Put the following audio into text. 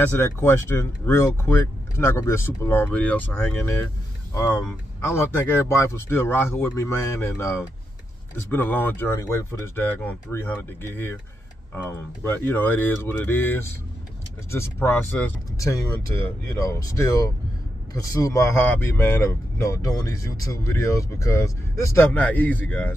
Answer that question real quick. It's not gonna be a super long video, so hang in there. I want to thank everybody for still rocking with me, man. And it's been a long journey waiting for this daggone 300 to get here. But you know, it is what it is. It's just a process. I'm continuing to, you know, still pursue my hobby, man, of, you know, doing these YouTube videos, because this stuff not easy, guys.